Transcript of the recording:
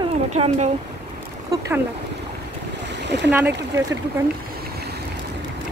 আবার ঠান্ডাও, খুব ঠান্ডা। এখানে আরেকটা ড্রেসের দোকান।